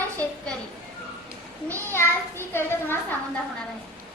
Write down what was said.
शेतकरी. मी आज ही कविता तुम्हाला सांगून दाखवणार आहे.